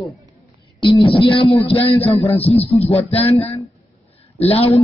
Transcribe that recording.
Iniciamos ya en San Francisco Ixhuatán la